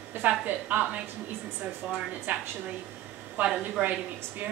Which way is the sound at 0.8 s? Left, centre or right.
Centre.